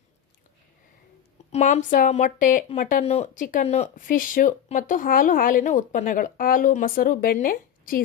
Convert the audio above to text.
ಮಾಂಸ, ಮೊಟ್ಟೆ, mutton, chicken, fish ಮತ್ತು ಹಾಲು, ಹಾಲಿನ ಉತ್ಪನ್ನಗಳು, ಹಾಲು, ಮೊಸರು, ಬೆಣ್ಣೆ, ಚೀಸ್.